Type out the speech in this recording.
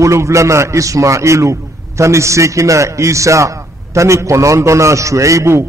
7nan Ismailu, 18nan Isa, 19nan Shuaibu.